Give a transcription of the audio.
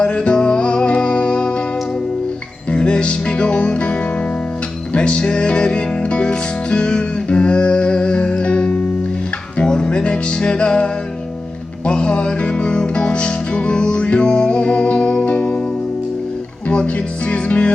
Güneş mi doğdu meşelerin üstüne? Mor menekşeler baharımı muştuluyor. Vakitsiz mi?